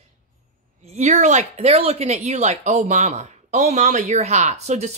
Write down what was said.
You're like, they're looking at you like, oh mama, you're hot. So